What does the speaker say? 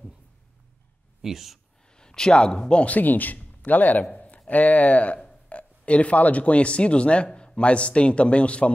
Isso. Tiago. Bom, seguinte, galera, ele fala de conhecidos, né? Mas tem também os famosos.